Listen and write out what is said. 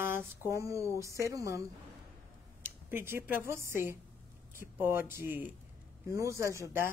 Mas como ser humano, pedir para você que pode nos ajudar.